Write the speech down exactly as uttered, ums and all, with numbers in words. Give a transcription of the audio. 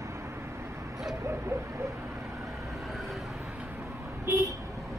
(no speech)